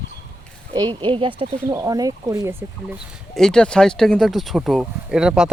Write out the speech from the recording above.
এই গাছটাতে কিন্তু অনেক কড়ি আছে ফুলের। এইটার সাইজটা কিন্তু একটু ছোট, এটার পাতা।